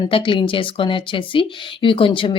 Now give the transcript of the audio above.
అంతా క్లీన్ చేసుకొని వచ్చేసి ఇవి కొంచెం.